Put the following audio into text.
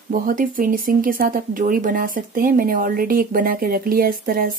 बहुत ही फिनिशिंग के साथ आप डोरी बना सकते हैं। मैंने ऑलरेडी एक बना के रख लिया इस तरह।